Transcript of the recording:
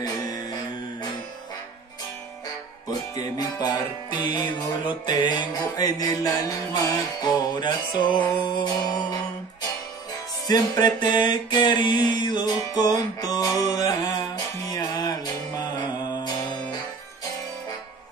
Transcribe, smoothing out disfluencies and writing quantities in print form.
Porque mi partido lo tengo en el alma, corazón. Siempre te he querido con toda mi alma.